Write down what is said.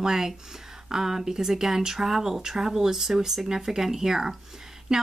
Way. Because again, travel is so significant here. Now,